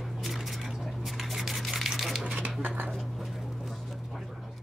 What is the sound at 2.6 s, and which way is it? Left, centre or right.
Dishes, right.